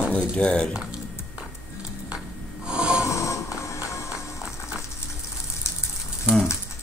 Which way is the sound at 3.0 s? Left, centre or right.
Left.